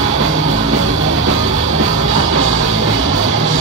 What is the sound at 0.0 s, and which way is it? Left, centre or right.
Music, right.